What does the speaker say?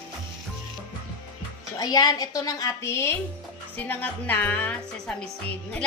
So, ayan, ito ng ating sinangag na sesame seed.